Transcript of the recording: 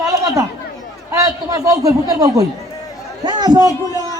ভালো কথা। তোমার বউ কই? ভূতের বউ কই? হ্যাঁ, বউগুলো।